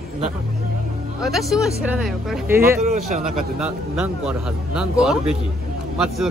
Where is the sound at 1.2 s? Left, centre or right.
Centre.